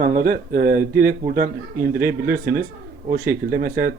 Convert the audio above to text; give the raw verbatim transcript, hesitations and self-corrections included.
E, direkt buradan indirebilirsiniz. O şekilde mesela.